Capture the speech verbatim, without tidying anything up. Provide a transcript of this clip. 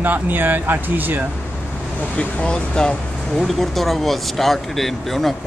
Not near Artesia? Because the old Gurdwara was started in Buena.